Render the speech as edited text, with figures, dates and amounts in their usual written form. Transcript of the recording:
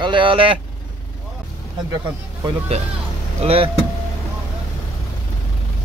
Ale ale. Handbrake khan phawi lawk teh. Ale.